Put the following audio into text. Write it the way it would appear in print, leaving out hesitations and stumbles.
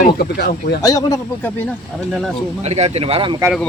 Kape ka, kuya. Ayoko na kapag kape na. Aral na lang suma. Halika, tinabara. Magkano ko?